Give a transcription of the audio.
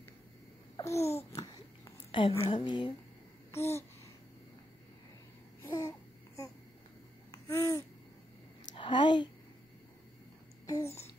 I love you. Hi.